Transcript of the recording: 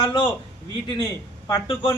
వీటిని పట్టుకొని.